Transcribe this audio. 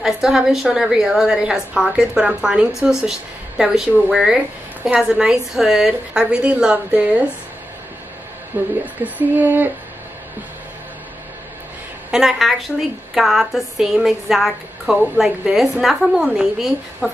I still haven't shown Avriella that it has pockets, but I'm planning to, so that way she will wear it. It has a nice hood. I really love this. Maybe you guys can see it. And I actually got the same exact coat like this, not from Old Navy, but